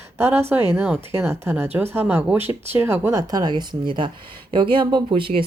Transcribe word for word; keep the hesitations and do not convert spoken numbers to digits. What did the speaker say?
따라서 얘는 어떻게 나타나죠? 삼하고 십칠하고 나타나겠습니다. 여기 한번 보시겠습니다.